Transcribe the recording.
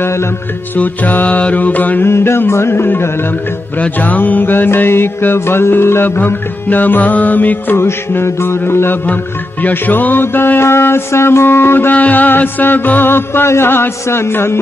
सुचारुगण्डमण्डलं व्रजाङ्गनैकवल्लभं Namami कृष्णदुर्लभं। यशोदया समोदया सगोपया।